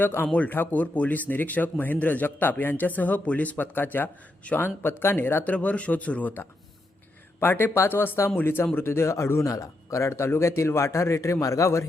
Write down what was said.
Amol Thakur, police निरीक्षक महेंद्र जगताप यांच्यासह police पथकाच्या श्वान पथकाने रात्रभर शोध सुरू होता. पहाटे 5 वाजता मुलीचा मृतदेह आढळून आला. कराड तालुक्यातील वाठार रेठरे मार्गावर.